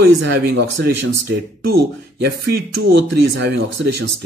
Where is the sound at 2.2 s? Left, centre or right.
Right.